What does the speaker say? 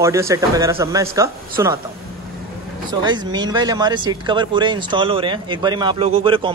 Audio setup वगैरह सब मैं इसका सुनाता हूँ। So guys meanwhile हमारे सीट कवर पूरे इंस्टॉल हो रहे हैं। एक बार मैं आप लोगों को पूरे।